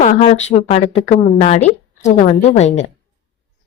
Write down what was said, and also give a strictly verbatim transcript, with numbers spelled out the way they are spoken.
மகாலட்சுமி படத்துக்கு முன்னாடி இதை வந்து வைங்க.